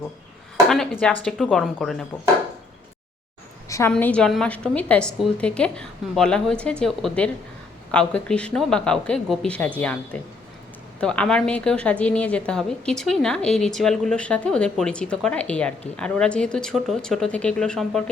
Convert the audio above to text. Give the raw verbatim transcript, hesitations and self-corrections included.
মানে জাস্ট একটু গরম করে নেব। সামনেই জন্মাষ্টমী, তাই স্কুল থেকে বলা হয়েছে যে ওদের কাউকে কৃষ্ণ বা কাউকে গোপী সাজিয়ে আনতে। তো আমার মেয়েকেও সাজিয়ে নিয়ে যেতে হবে। কিছুই না, এই রিচুয়ালগুলোর সাথে ওদের পরিচিত করা এই আর কি। আর ওরা যেহেতু ছোট, ছোট থেকে এগুলো সম্পর্কে।